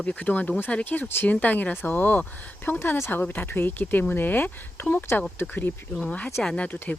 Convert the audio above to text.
그동안 농사를 계속 지은 땅이라서 평탄화 작업이 다 돼 있기 때문에 토목 작업도 그리 하지 않아도 되고.